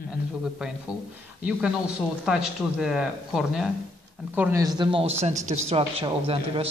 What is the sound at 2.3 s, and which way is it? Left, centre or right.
A man's voice, centre.